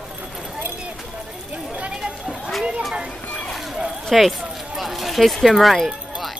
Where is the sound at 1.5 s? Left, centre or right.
Right.